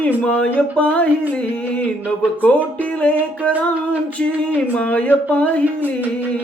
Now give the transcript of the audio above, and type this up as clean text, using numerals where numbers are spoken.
माय पाहिली, 9 कोटी लेकरांची माय पाहिली.